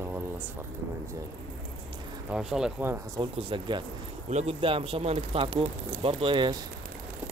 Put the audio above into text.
والله الأصفر كمان جاي. طبعا ان شاء الله يا اخوان حصور لكم الزقات ولقدام عشان ما نقطعكم برضو إيش.